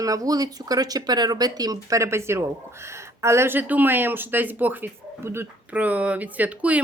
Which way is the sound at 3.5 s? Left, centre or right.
Right.